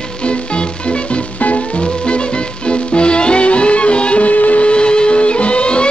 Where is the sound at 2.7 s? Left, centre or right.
Left.